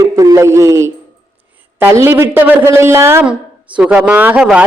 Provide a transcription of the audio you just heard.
பிள்ளையே, தள்ளிவிட்டவர்களெல்லாம் சுகமாக.